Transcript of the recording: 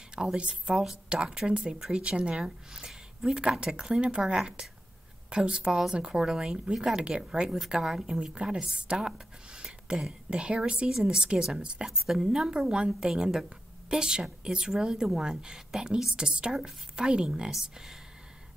All these false doctrines they preach in there. We've got to clean up our act, Post Falls and Coeur d'Alene. We've got to get right with God, and we've got to stop the heresies and the schisms. That's the number one thing, and the bishop is really the one that needs to start fighting this.